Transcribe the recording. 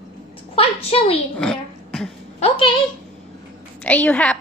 It's quite chilly in here. Okay. Are you happy?